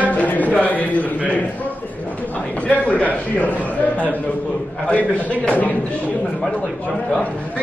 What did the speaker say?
Got into the face. I definitely got shield. I have no clue. I think the shield, and it might have like jumped up.